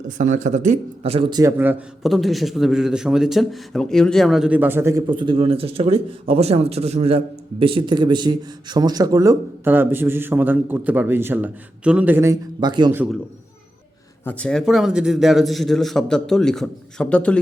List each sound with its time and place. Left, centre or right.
0.2 s a man's voice: right
14.3 s a man's voice: centre